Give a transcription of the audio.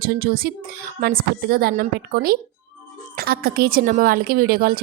చూసి మనస్ఫూర్తిగా దండం పెట్టుకొని అక్కకి చిన్నమ్మ వాళ్ళకి వీడియో కాల్.